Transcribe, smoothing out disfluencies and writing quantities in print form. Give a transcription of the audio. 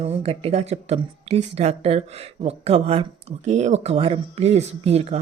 గట్టిగా చెప్తాం. Please doctor, ఒక్క వారం, ఒకే ఒక్క వారం ప్లీజ్. మీరు.